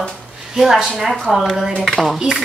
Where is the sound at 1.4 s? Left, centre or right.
Centre.